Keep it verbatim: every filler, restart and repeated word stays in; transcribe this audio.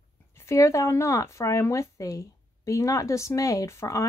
Fear thou not, for I am with thee. Be not dismayed, for I